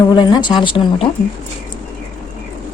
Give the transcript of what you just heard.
నువ్వులైనా చాలా ఇష్టం అనమాట.